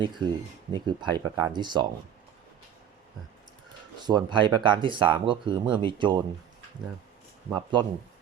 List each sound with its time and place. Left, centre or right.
0.7 s speech: centre
4.0 s speech: centre
7.5 s speech: centre